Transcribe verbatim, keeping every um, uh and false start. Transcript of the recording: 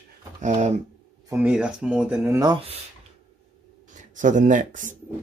Um, for me, that's more than enough. So the next